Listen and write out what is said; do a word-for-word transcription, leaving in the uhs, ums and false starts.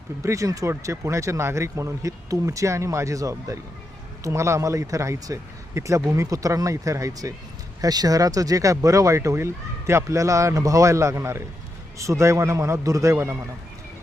पिंपरी चिंचवडचे, पुण्याचे नागरिक म्हणून ही तुमची आणि माझी जबाबदारी आहे. तुम्हाला आम्हाला इथं राहायचं आहे, इथल्या भूमिपुत्रांना इथे राहायचं आहे. ह्या शहराचं जे काय बरं वाईट होईल ते आपल्याला अनुभवायला लागणार आहे, सुदैवानं म्हणा, दुर्दैवानं म्हणा.